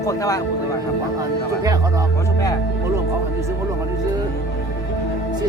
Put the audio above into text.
ข่วงทว่า ข่วงทว่าครับ ชุมแพเขาดอก อ๋อ ชุมแพ มาร่วมเขากันซื่อ มาร่วมกันซื่อ